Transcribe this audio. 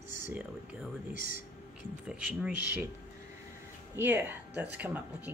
Let's see how we go with this confectionery shit. Yeah, that's come up looking.